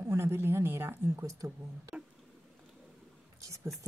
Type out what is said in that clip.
Una perlina nera in questo punto. Ci spostiamo.